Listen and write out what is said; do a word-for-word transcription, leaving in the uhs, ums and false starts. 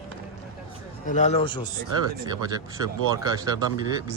Helal hoş olsun. Evet, yapacak bir şey yok. Bu arkadaşlardan biri bize.